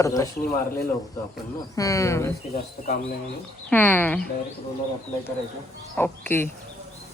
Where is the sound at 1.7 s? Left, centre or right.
Centre.